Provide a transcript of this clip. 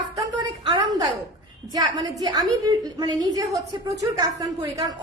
কাফতান তো অনেক আরামদায়ক, যা মানে যে আমি মানে নিজে হচ্ছে প্রচুর কাফতান পরি, কারণ।